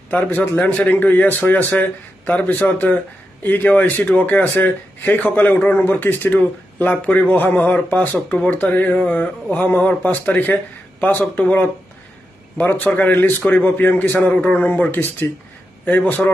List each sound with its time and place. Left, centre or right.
0.1 s a man's voice: left